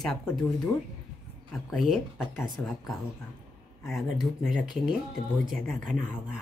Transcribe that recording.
आपको दूर दूर आपका ये पत्ता सब आपका होगा, और अगर धूप में रखेंगे तो बहुत ज़्यादा घना होगा।